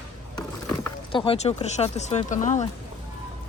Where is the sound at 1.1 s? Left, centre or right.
Centre.